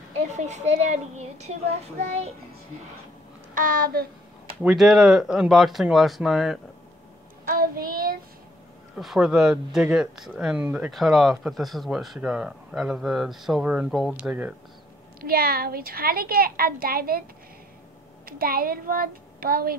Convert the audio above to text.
If we sit on YouTube last night, We did an unboxing last night of these for the Diggits, and it cut off, but this is what she got out of the silver and gold Diggits. Yeah, we tried to get a diamond one, but we